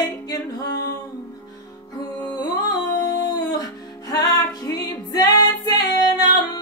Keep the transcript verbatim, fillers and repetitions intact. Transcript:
Taking home. Ooh, I keep dancing on.